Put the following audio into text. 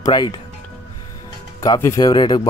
Pride काफ़ी favourite है।